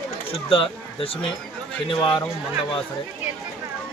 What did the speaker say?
శుద్ధ దశమి శనివారం మందవాసరే.